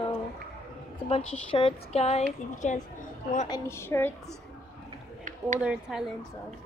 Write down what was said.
It's a bunch of shirts, guys. If you guys want any shirts, well, they're in Thailand, so.